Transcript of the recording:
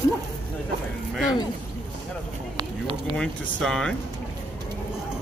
And ma'am, you are going to sign.